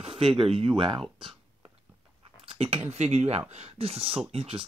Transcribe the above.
figure you out. It can't figure you out. This is so interesting.